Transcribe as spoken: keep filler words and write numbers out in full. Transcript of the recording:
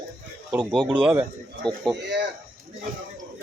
થોડુંક ગોગડું આવે કોક કોક.